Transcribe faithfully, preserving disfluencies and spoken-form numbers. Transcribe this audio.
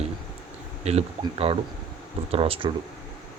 నిలుపుకుంటాడు ధృతరాష్ట్రుడు.